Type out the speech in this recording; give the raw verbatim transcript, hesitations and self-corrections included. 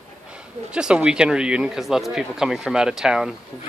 Just a weekend reunion because lots of people coming from out of town.